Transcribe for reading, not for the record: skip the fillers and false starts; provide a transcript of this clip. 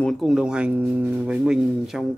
Muốn cùng đồng hành với mình trong.